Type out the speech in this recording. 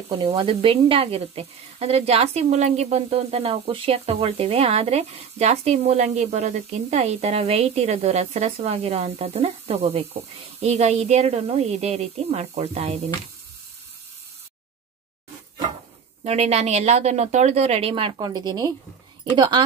ನೀವು ಅದು ಬೆಂಡಾಗಿರುತ್ತೆ. ಅಂದರೆ ಜಾಸ್ತಿ ಮೂಲಂಗಿ ಬಂತು ಅಂತ ನಾವು ಖುಷಿಯಾಗಿ ತಗೊಳ್ತೀವಿ, ಆದರೆ ಜಾಸ್ತಿ ಮೂಲಂಗಿ ಬರೋದಕ್ಕಿಂತ ಈ ಥರ ವೆಯ್ಟ್ ಇರೋದು ರಸರಸವಾಗಿರೋ ಅಂಥದ್ದನ್ನ ತಗೋಬೇಕು. ಈಗ ಇದೆರಡನ್ನು ಇದೇ ರೀತಿ ಮಾಡ್ಕೊಳ್ತಾ ಇದ್ದೀನಿ. ನೋಡಿ, ನಾನು ಎಲ್ಲದನ್ನು ತೊಳೆದು ರೆಡಿ ಮಾಡ್ಕೊಂಡಿದ್ದೀನಿ. ಇದು.